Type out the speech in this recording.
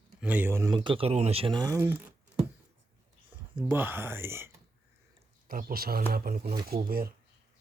Ngayon, magkakaroon na siya ng bahay. Tapos hanapan ko ng cover.